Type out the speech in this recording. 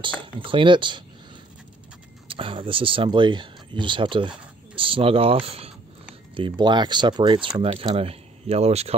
And clean it. This assembly, you just have to snug off. The black separates from that kind of yellowish color.